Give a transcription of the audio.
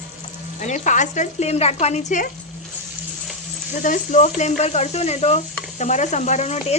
અને ફાસ્ટ જ ફ્લેમ રાખવાની છે. જો તમે સ્લો ફ્લેમ પર કરશો ને તો તમારા સંભારોનો ટેસ્ટ